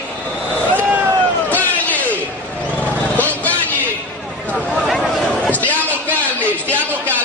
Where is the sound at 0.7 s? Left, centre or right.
Right.